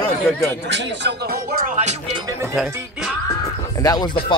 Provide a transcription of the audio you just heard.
Good, good. Okay. And that was the